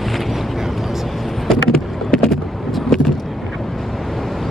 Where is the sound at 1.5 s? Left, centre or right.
Centre.